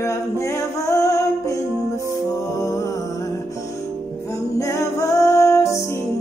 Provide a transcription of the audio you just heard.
I've never been before, I've never seen.